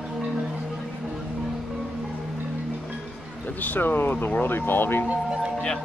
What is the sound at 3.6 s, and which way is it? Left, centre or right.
Speech, left.